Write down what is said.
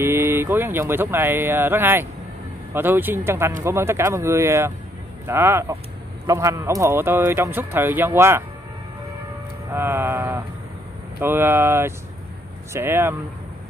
Thì cố gắng dùng bài thuốc này rất hay. Và tôi xin chân thành cảm ơn tất cả mọi người đã đồng hành ủng hộ tôi trong suốt thời gian qua. Tôi sẽ.